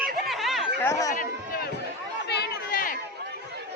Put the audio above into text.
হ্যাঁ।